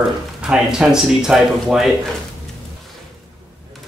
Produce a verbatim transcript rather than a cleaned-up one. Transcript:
High intensity type of light.